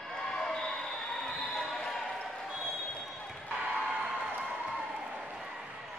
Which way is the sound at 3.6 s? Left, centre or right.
Right.